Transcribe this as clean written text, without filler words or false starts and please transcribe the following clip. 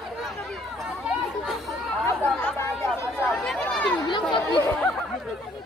Bilang sakit.